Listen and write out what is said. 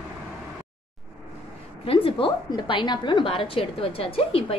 Friends, இப்போது இந்த பைனாப்பிளும் நம்ம அரைச்சி எடுத்து வச்சாச்சு. இப்போ